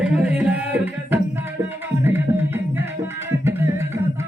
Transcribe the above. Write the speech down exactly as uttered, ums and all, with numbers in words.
சந்தான வாடையதும் எங்க மணக்குது.